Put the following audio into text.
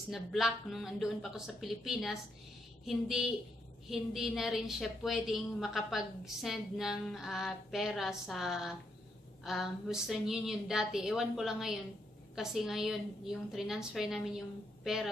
Na block nung andoon pa ako sa Pilipinas, hindi na rin siya pwedeng makapag-send ng pera sa Western Union dati. Ewan ko lang ngayon kasi ngayon yung transfer namin yung pera.